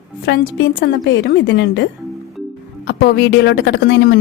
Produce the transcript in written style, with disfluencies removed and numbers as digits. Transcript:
French beans എന്ന പേരും ഇതിനുണ്ട്. അപ്പോൾ വീഡിയോയിലോട്ട് കിടക്കുന്നതിന് മുന്നേ